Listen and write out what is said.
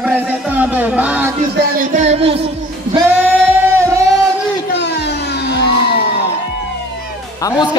Apresentando Max L, temos Verônica! A música.